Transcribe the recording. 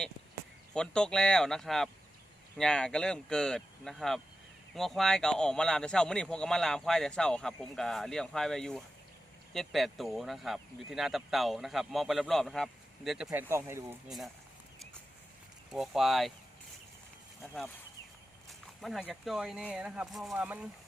ฝนตกแล้วนะครับ หญ้าก็เริ่มเกิดนะครับ งัวควายก็ออกมาลามแต่เช้ามื้อนี้ผมก็มาลามควายแต่เช้าครับผมก็เลี้ยงควายไว้อยู่7-8ตัวนะครับ อยู่ที่นาตับเต่านะครับ มองไปรอบๆนะครับ เดี๋ยวจะแพนกล้องให้ดูนี่นะ วัวควาย นะครับ มันหักจากจอยแน่นะครับ เพราะว่ามัน